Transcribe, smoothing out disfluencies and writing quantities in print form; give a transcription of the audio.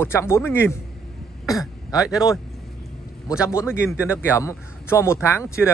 140.000. Đấy, thế thôi. 140.000 tiền đăng kiểm cho một tháng chia đều.